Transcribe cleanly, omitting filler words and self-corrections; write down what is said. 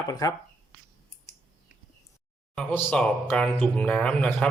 กันครับ มาทดสอบการจุ่มน้ำนะครับ